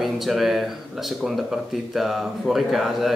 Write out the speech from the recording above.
Vincere la seconda partita fuori casa.